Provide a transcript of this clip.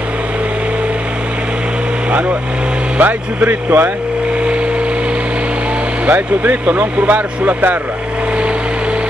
Vai giù dritto, eh? Vai giù dritto, non curvare sulla terra.